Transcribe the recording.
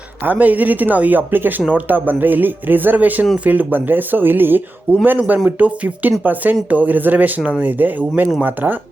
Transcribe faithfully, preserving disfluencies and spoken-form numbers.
ಆಮೇಲೆ ಇದೇ ರೀತಿ ನಾವು ಈ ಅಪ್ಲಿಕೇಶನ್ ನೋಡ್ತಾ ಬಂದರೆ, ಇಲ್ಲಿ ರಿಸರ್ವೇಷನ್ ಫೀಲ್ಡ್ಗೆ ಬಂದರೆ, ಸೊ ಇಲ್ಲಿ ವುಮೆನ್ಗೆ ಬಂದುಬಿಟ್ಟು fifteen percent reservation ಅನ್ನೋದಿದೆ ವುಮೆನ್ಗೆ ಮಾತ್ರ.